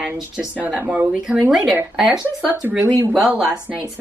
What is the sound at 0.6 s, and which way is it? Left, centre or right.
Speech, right.